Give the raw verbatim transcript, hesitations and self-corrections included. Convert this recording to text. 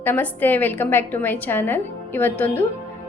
ನಮಸ್ತೆ, welcome back to my channel. ಇವತ್ತೊಂದು.